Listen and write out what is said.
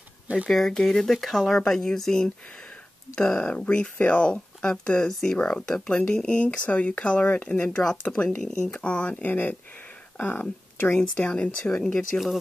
I variegated the color by using the refill of the Zero, the blending ink. So you color it and then drop the blending ink on, and it drains down into it and gives you a little